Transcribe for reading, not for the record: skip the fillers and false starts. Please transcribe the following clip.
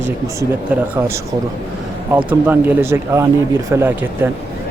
Musibetlere karşı koru. Altımdan gelecek ani bir felaketten,